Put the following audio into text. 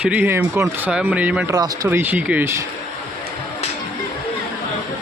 Shri Hemkunt Sahib management trust, Rishikesh.